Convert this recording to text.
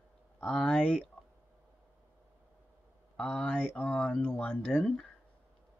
Eye on London.